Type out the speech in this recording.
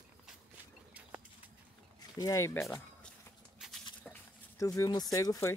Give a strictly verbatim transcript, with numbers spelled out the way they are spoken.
E aí, Bela? Tu viu o morcego, foi?